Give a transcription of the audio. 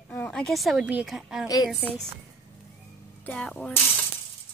Oh, I guess that would be a I don't care face. That one.